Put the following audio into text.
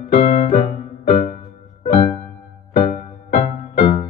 (no speech)